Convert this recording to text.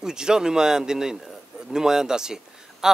icra nümayəndəsi.